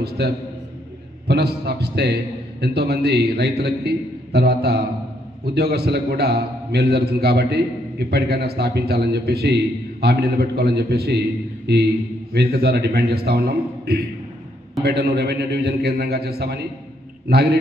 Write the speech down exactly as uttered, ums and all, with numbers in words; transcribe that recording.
పునఃస్థాపిస్తే ఎంతోమంది రైతులకి, తర్వాత ఉద్యోగస్తులకు కూడా మేలు జరుగుతుంది. కాబట్టి ఇప్పటికైనా స్థాపించాలని చెప్పేసి, హామీ నిలబెట్టుకోవాలని చెప్పేసి ఈ వేదిక ద్వారా డిమాండ్ చేస్తూ ఉన్నాం. పేటను రెవెన్యూ డివిజన్ కేంద్రంగా చేస్తామని, నాగిరెడ్డి.